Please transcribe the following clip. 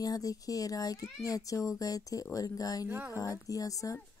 यहाँ देखिए राई कितने अच्छे हो गए थे और गाय ने खा दिया सब।